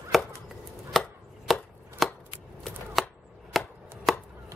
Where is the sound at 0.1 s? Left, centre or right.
Centre.